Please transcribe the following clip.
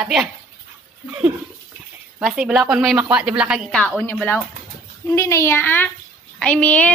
Basi bala kung may makuha, di bala kag ikaon niya bala. Hindi na iya, ah. I mean,